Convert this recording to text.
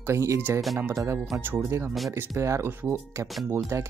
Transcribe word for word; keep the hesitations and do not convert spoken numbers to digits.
कहीं एक जगह का नाम बताता है वो वहाँ छोड़ देगा। मगर इस पर यार उस वो कैप्टन बोलता है।